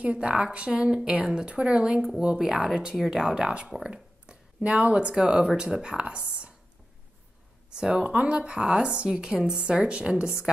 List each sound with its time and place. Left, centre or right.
0.0 s speech: right; by 3.3 s centre
3.3 s speech: centre
7.7 s speech: centre
8.1 s speech: right